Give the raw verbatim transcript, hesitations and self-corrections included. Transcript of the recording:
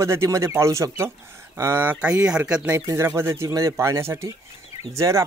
पद्धतीमध्ये पाळू शकतो, काही हरकत नाही पिंजरा पद्धतीमध्ये पाळण्यासाठी. जर.